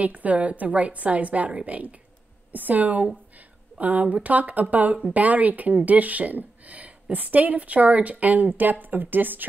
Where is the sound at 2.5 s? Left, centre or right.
Right.